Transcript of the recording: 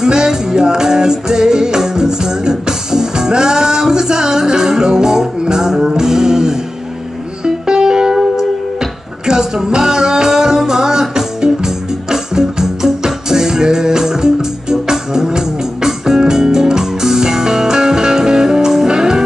Maybe our last day in the sun. Now is the time to walk, not run. 'Cause tomorrow, tomorrow may never come.